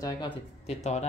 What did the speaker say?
ใจก็ติดต่อได้